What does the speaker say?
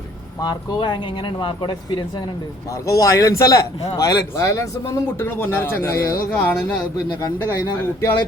Marco എങ്ങനെയുണ്ട്? മാർക്കോയുടെ experience എങ്ങനെയുണ്ട്? Marco violence അല്ലേ? വയലൻസ്. വയലൻസ് ഒന്നും കുട്ടികൾ പൊന്നാര ചങ്ങായി. അത് കാണുന്ന പിന്നെ കണ്ടു കഴിഞ്ഞാൽ കുട്ടികളെ.